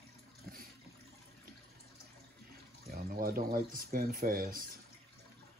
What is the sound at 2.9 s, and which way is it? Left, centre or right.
Speech, right.